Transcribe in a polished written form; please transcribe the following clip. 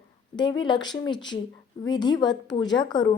देवी लक्ष्मीची विधिवत पूजा करून.